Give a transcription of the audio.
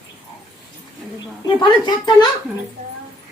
నీ పనులు చేస్తాను.